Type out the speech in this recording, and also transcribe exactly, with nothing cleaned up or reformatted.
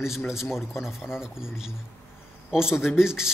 Lazima walikuwa wanafanana kwenye origin. Also the basic.